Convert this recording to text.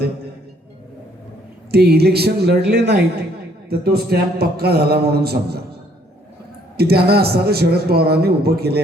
ते इलेक्शन लढले नाहीत तर तो स्टॅम्प पक्का झाला म्हणून समजा की त्यांना असताना शरद पवारांनी उभं केले.